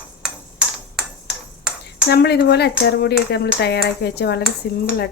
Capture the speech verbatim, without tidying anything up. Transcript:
നമ്മളിതുപോലെ അച്ചാർ പൊടിയൊക്കെ നമ്മൾ തയ്യാറാക്കി വെച്ച് വളരെ സിമ്പിളായിട്ട്.